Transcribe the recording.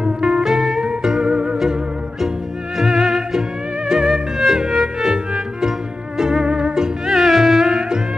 (no speech)